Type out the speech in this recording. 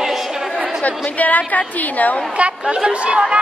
Quanto muito era a Cati, não? Cati.